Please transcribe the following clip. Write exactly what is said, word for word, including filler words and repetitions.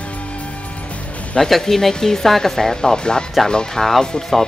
หลังจากที่ไนกี้สร้างกระแสตอบรับจากรองเท้าฟุตซอล